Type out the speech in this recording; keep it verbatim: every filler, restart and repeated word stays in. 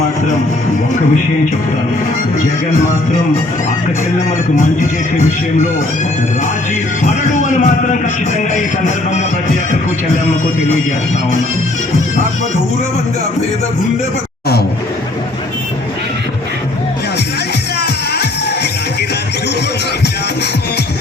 మాత్రం ఒక్క విషయం చెప్తాను, జగన్ మాత్రం అక్క చెల్లెమ్మలకు మంచి చేసే విషయంలో రాజీ పడడు అని మాత్రం ఖచ్చితంగా ఈ సందర్భంగా ప్రతి అక్కకు చెల్లెమ్మకు తెలియజేస్తా ఉన్నా. ఆత్మ గౌరవంగా పేద గుండె.